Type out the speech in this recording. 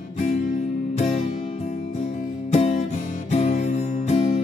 (no speech)